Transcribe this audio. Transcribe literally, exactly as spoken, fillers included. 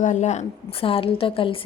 వాళ్ళ సార్లతో కలిసి.